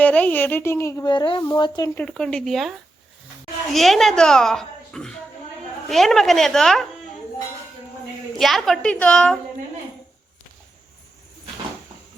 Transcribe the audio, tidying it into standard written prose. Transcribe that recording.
ಬೇರೆ, ಎಡಿಟಿಂಗಿಗೆ ಬೇರೆ 38 ಇಟ್ಕೊಂಡಿದ್ಯಾ? ಏನದು? ಏನು ಮಗನೇ ಅದು? ಯಾರು ಕೊಟ್ಟಿದ್ದು?